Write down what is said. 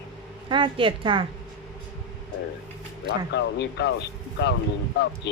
57ค่ะ เออหลักเก้ามี9 91 97